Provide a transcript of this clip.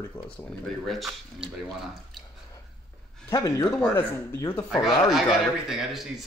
Pretty close to 1K. Anybody rich? Anybody want to? Kevin, you're the one that's, you're the Ferrari driver. I got everything. I just need